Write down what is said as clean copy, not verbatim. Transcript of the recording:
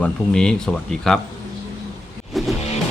วันพรุ่งนี้ สวัสดีครับ